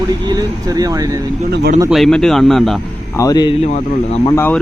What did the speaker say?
ഇടുക്കിയിൽ ചെറിയ മഴയായിരുന്നു. എനിക്കൊണ്ട് ഇവിടുന്ന് ക്ലൈമറ്റ് കാണുന്ന കണ്ടാ ആ ഒരു ഏരിയയിൽ മാത്രമല്ല, നമ്മുടെ ആ ഒരു.